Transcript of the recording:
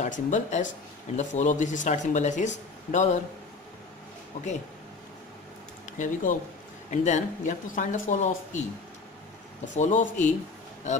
Start symbol S, and the follow of this start symbol S is dollar. Okay, here we go. And then we have to find the follow of E. The follow of E,